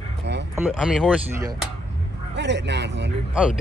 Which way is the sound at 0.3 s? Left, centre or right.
Right.